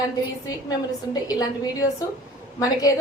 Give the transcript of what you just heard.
ఇలాంటివి sweet memories ఉంటాయి. ఇలాంటి వీడియోస్ మనకేదో.